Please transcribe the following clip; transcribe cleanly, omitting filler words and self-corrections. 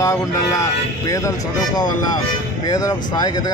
బాగుండాలా, పేదలు చదువుకోవాలా, పేదలకు స్థాయికి.